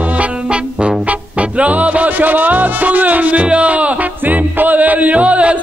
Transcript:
Trabajaba todo el día sin poder yo.